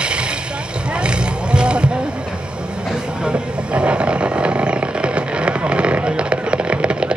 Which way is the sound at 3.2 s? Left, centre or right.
Right.